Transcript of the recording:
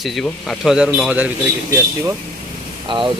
ଆସିଯିବ, 8,000ରୁ 9,000 ଭିତରେ କିସ୍ତି ଆସିଯିବ। ଆଉ।